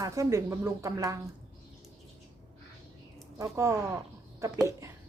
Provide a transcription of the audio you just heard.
เครื่องดื่มบำรุงกำลัง แล้วก็กะปิ